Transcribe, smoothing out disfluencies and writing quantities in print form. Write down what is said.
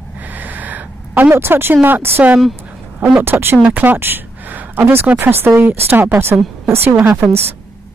I'm not touching that, I'm not touching the clutch. I'm just going to press the start button. Let's see what happens.